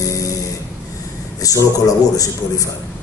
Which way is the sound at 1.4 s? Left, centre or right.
Left.